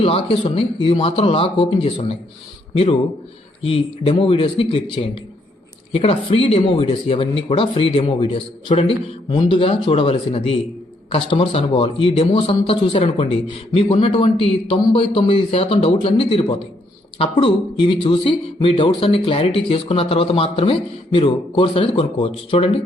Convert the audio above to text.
Lock వేసి ఉన్నాయి, ఇవి మాత్రం లాక్ ఓపెన్ చేసి ఉన్నాయి. మీరు ఈ డెమో వీడియోస్ని క్లిక్ చేయండి. ఇక్కడ free demo videos, ఇవన్నీ కూడా free demo videos. చూడండి, ముందుగా చూడవలసినది కస్టమర్స్ అనుభవాలు. ఈ డెమోస్ అంతా చూశారనుకోండి, మీకున్నటువంటి 99% డౌట్లన్నీ తీరిపోతాయి. అప్పుడు ఇవి చూసి మీ డౌట్స్ అన్ని క్లారిటీ చేసుకున్న తర్వాత మాత్రమే మీరు కోర్స్ అనేది కొనుక్కోవచ్చు. చూడండి.